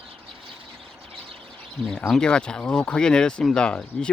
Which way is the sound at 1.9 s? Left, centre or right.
Centre.